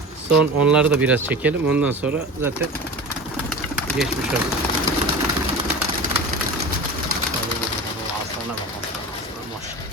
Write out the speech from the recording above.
Son onları da biraz çekelim. Ondan sonra zaten geçmiş olsun. Aslana bak, aslan aslan maşallah.